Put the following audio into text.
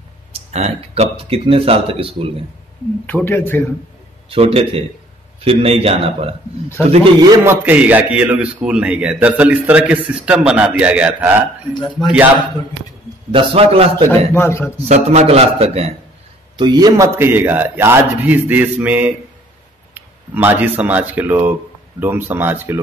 हाँ, कब कितने साल तक स्कूल गए? छोटे थे हम। छोटे थे, फिर नहीं जाना पड़ा। तो देखिए, ये मत कहिएगा कि ये लोग स्कूल नहीं गए। दरअसल इस तरह के सिस्टम बना दिया गया था कि आप 10वां क्लास तक गए, 7वां क्लास तक गए। तो ये मत कहिएगा, आज भी इस देश में माझी समाज के लोग, डोम समाज के लोग।